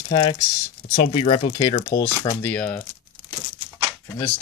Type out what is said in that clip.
packs. Let's hope we replicate our pulls from the from this